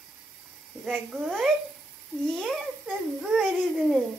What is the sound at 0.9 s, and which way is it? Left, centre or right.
A child's voice, centre.